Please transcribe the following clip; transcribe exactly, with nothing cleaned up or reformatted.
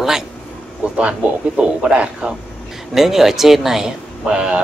Lạnh của toàn bộ cái tủ có đạt không? Nếu như ở trên này mà.